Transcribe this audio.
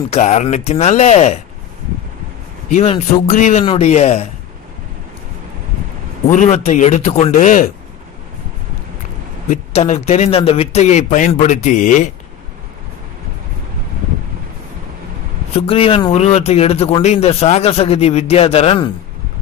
காரணத்தினால இவன் சுக்ரீவனுடைய உருவத்தை எடுத்துக்கொண்டு தனக்கு தெரிந்த அந்த வித்தையை பயன்படுத்தி சுக்ரீவன் உருவத்தை எடுத்துக்கொண்டு இந்த சாகசகதி வித்யாதரன்.